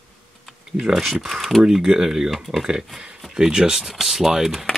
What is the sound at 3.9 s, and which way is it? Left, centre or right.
Speech, centre.